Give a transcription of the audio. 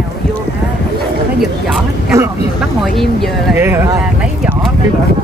Vô nó giật giỏ hết cả mọi người bắt ngồi im giờ là lấy giỏ.